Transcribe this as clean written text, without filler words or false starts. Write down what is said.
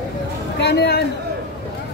Kano yan?